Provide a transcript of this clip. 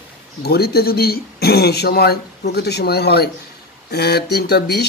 ঘড়িতে যদি সময় প্রকৃত সময় হয় 3টা 20।